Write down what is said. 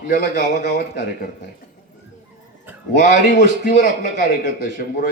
आपल्याला गावागावात कार्यकर्ता आहे, वाडी वस्तीवर आपला कार्यकर्ता आहे. शंभूराज.